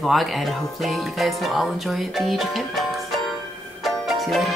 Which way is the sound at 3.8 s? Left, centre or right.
Centre.